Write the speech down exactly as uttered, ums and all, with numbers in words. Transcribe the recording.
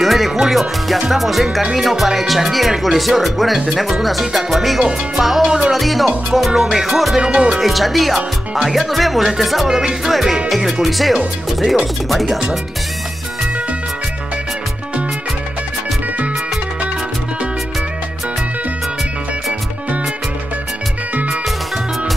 De julio ya estamos en camino para Echandía en el Coliseo. Recuerden, tenemos una cita a tu amigo Paolo Ladino con lo mejor del humor. Echandía, allá nos vemos este sábado veintinueve en el Coliseo. Hijos de Dios y María Santísima.